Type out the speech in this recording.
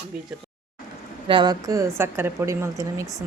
ರವಕ್ ಸಕ್ಕರೆ ಪೊಡಿ ಮಲ್ತಿನ ಮಿಕ್ಸ್.